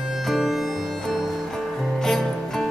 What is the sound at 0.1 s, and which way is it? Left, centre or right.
Music, centre.